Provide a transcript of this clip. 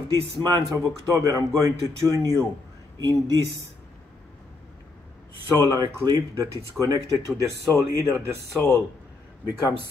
This month of October, I'm going to tune you in this solar eclipse that it's connected to the soul. Either the soul becomes